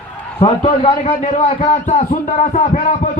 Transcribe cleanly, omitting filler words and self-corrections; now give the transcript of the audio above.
संतोष गाडेकर निर्वाळकरांचा सुंदर असा फेरा पळतो.